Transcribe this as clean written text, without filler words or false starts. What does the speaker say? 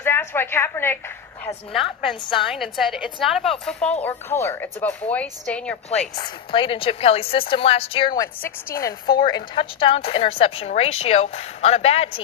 Was asked why Kaepernick has not been signed and said it's not about football or color. It's about, boy, stay in your place. He played in Chip Kelly's system last year and went 16-4 in touchdown to interception ratio on a bad team.